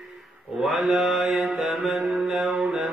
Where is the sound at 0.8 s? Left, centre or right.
Centre.